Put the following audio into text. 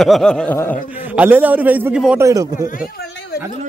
അല്ലെങ്കിൽ അവർ ഫേസ്ബുക്കിൽ ഫോട്ടോ ഇടും.